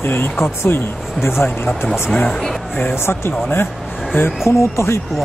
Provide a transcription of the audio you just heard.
いかついデザインになってますね。さっきのはね、このタイプは。